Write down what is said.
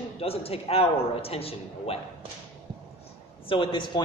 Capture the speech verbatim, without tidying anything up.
Doesn't take our attention away. So at this point,